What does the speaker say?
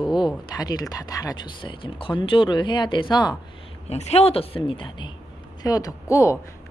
다리를 다 달아줬어요. 지금 건조를 해야 돼서 그냥 세워뒀습니다. 네, 세워뒀고.